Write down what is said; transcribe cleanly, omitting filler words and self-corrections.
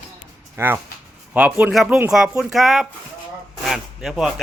อ้าว ขอบคุณครับลุง ขอบคุณครับ นั่น เดี๋ยวพ้อกัน